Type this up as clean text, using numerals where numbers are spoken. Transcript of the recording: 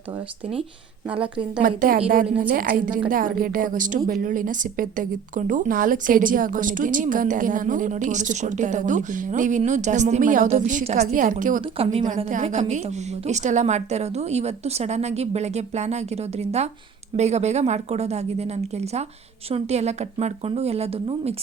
ತೋರಿಸ್ತೀನಿ. 4ರಿಂದ ಮತ್ತು ಅದಾದಮೇಲೆ 5ರಿಂದ 6 ಗೆಡ್ಡೆ ಆಗೋಷ್ಟು ಬೆಳ್ಳುಳ್ಳಿನ ಸಿಪ್ಪೆ ತೆಗೆದುಕೊಂಡು 4 ಕೆಜಿ ಆಗೋಷ್ಟು ಚಿಕನ್ಗೆ ನಾನು ನೋಡಿ ಇಷ್ಟು ಶುಂಠಿ ತಗೊಂಡಿದ್ದೀನಿ. ನೀವಿನ್ನೂ ಜಾಸ್ತಿ ಮಮ್ಮಿ ಯಾವುದೋ ವಿಷಯಕ್ಕಾಗಿ ಹರಕೆ ಹೊತ್ತು ಕಮ್ಮಿ ಮಾಡೋದಾದ್ರೆ ಕಮ್ಮಿ ತಗೊಳ್ಬೋದು. ಇಷ್ಟೆಲ್ಲ ಮಾಡ್ತಾ ಇರೋದು. ಇವತ್ತು ಸಡನ್ನಾಗಿ ಬೆಳಗ್ಗೆ ಪ್ಲ್ಯಾನ್ ಆಗಿರೋದ್ರಿಂದ ಬೇಗ ಬೇಗ ಮಾಡ್ಕೊಡೋದಾಗಿದೆ ನನ್ನ ಕೆಲಸ. ಶುಂಠಿ ಎಲ್ಲ ಕಟ್ ಮಾಡಿಕೊಂಡು ಎಲ್ಲದನ್ನು ಮಿಕ್ಸಿ.